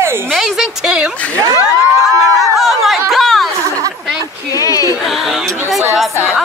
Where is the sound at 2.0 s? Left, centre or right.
Centre.